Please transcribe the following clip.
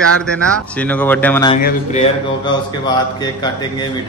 प्यार देना। सीनू का बर्थडे मनाएंगे, अभी प्रेयर होगा, उसके बाद केक काटेंगे।